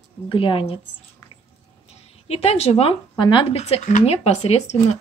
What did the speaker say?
в глянец. И также вам понадобится непосредственно